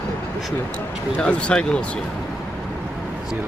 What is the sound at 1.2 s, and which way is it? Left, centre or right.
Speech, centre.